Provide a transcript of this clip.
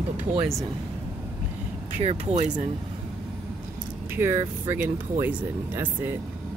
But poison. Pure poison. Pure friggin' poison. That's it.